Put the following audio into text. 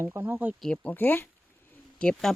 ก่อนเฮาค่อยเก็บ โอเค เก็บตาม